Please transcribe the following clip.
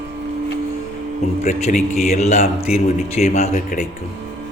உன் பிரச்சனைக்கு எல்லாம் தீர்வு நிச்சயமாக கிடைக்கும்.